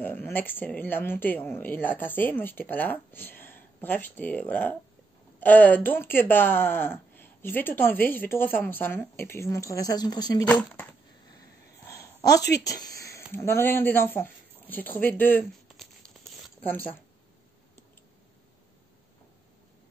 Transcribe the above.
Mon ex, il l'a monté, il l'a cassé. Moi, j'étais pas là. Bref, j'étais... Voilà. Donc, bah, je vais tout enlever. Je vais tout refaire mon salon. Et puis, je vous montrerai ça dans une prochaine vidéo. Ensuite, dans le rayon des enfants, j'ai trouvé deux comme ça.